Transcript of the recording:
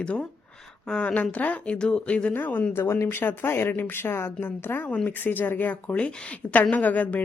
ಇದು. ನಂತರ ಇದನ್ನು ಒಂದು ನಿಮಿಷ ಅಥವಾ 2 ನಿಮಿಷ ಆದ ನಂತರ ಒಂದು ಮಿಕ್ಸಿ ಜಾರ್ಗೆ ಹಾಕ್ಕೊಳ್ಳಿ. ಇದು ತಣ್ಣಗಾಗೋದು ಬೇಡ.